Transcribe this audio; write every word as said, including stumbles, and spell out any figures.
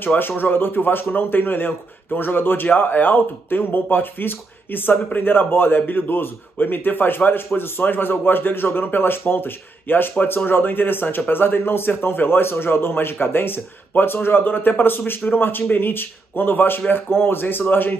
Eu acho um jogador que o Vasco não tem no elenco. Então, um jogador de é alto, tem um bom porte físico e sabe prender a bola, é habilidoso. O M T faz várias posições, mas eu gosto dele jogando pelas pontas. E acho que pode ser um jogador interessante. Apesar dele não ser tão veloz, ser um jogador mais de cadência, pode ser um jogador até para substituir o Martín Benítez, quando o Vasco estiver com a ausência do argentino.